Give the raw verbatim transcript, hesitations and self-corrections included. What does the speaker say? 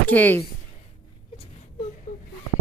Cave.